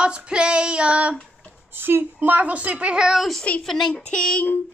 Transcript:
Let's play Marvel Superheroes FIFA 19.